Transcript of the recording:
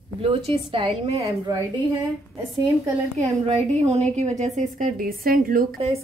Balochi style में embroidery है। Same colour की एम्ब्रॉयडरी होने की वजह से इसका डिसेंट लुक है।